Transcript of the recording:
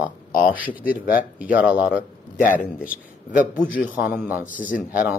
Aşiqdir və yaraları dərindir. Və bu cür xanımla sizin hər hansı